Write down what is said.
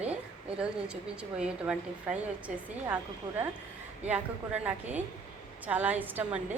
ఈరోజు నేను చూపించబోయేటువంటి ఫ్రై వచ్చేసి ఆకుకూర. ఈ ఆకుకూర నాకు చాలా ఇష్టం అండి.